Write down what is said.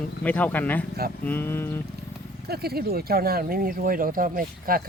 ไม่เท่ากันนะ ครับ อืม ก็คิดดูชาวนาไม่มีรวยหรอกถ้าไม่ค้า